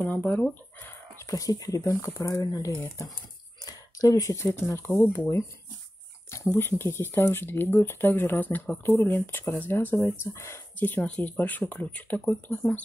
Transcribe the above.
Наоборот, спросить у ребенка, правильно ли это. Следующий цвет у нас голубой. Бусинки здесь также двигаются, также разные фактуры, ленточка развязывается. Здесь у нас есть большой ключик такой пластмассовый.